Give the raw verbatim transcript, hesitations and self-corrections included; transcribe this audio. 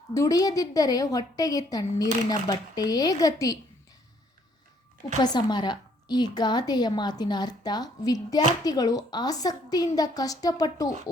ದುಡಿಯದಿದ್ದರೆ ಹೊಟ್ಟೆಗೆ ತಣ್ಣೀರಿನ ಬಟ್ಟೆಯೇ ಗತಿ. ಉಪಸಂಹಾರ. ಈ ಗಾದೆಯ ಮಾತಿನ ಅರ್ಥ, ವಿದ್ಯಾರ್ಥಿಗಳು ಆಸಕ್ತಿಯಿಂದ ಕಷ್ಟಪಟ್ಟು.